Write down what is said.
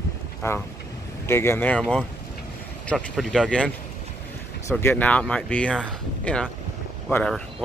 I'll dig in there more. Truck's pretty dug in, so getting out might be, you know, whatever.